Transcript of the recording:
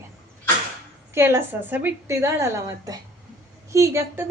ಕೆಲಸ ಸಹ ಬಿಟ್ಟಿದ್ದಾಳಲ್ಲ, ಮತ್ತೆ ಹೀಗಾಗ್ತದೆ.